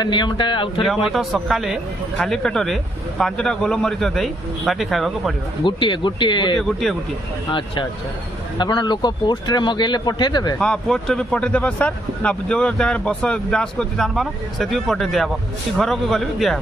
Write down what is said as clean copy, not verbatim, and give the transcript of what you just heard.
ନିୟମଟା ଆଉ ଥରେ। ନିୟମ ତ ସକାଳେ ଖାଲି ପେଟରେ 5ଟା ଗୋଲମରିଚ ଦେଇ ବାଟି ଖାଇବାକୁ ପଡ଼ିବ। ଗୋଟିଏ ଗୋଟିଏ? ଗୋଟିଏ ଗୋଟିଏ ଗୋଟିଏ। ଆଚ୍ଛା, ଆପଣ ଲୋକ ପୋଷ୍ଟରେ ମଗେଇଲେ ପଠେଇଦେବେ? ହଁ, ପୋଷ୍ଟରେ ବି ପଠେଇଦେବା ସାର୍, ନା ଯେଉଁ ଜାଗାରେ ବସ ଯାଆସ କରୁଛି ଯାନବାହନ ସେଠି ବି ପଠେଇ ଦିଆହବ କି ଘରକୁ ଗଲେ ବି ଦିଆହେବ।